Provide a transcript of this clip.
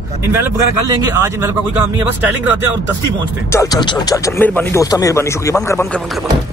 Envelope वगैरह कर लेंगे, आज इन्वेलप का कोई काम नहीं है, बस स्टाइलिंग कराते हैं और दस्ती पहुंचते हैं। चल चल चल चल चल, मेहरबानी दोस्ता, मेहरबानी, शुक्रिया। बंद कर बंद कर बंद कर बंद।